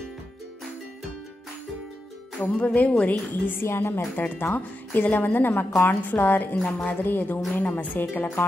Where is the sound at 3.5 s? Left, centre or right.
Left.